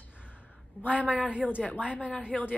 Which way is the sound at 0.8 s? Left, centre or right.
Left.